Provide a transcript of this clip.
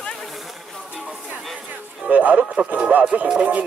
歩くときにはぜひペンギン。